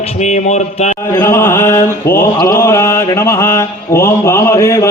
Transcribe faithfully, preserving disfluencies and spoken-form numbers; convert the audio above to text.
லக்ஷ்மீமூர்த்தாய நமः. ஓம் அகோராய நமः. ஓம் வாமதேவ.